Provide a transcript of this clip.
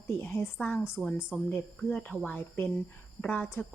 ติให้สร้างสวนสมเด็จเพื่อถวายเป็นราช